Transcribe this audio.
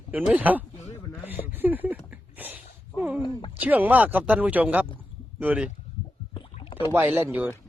เห็นไหมครับ เชื่องมากครับท่านผู้ชมครับ ดูดิ เธอว่ายเล่นอยู่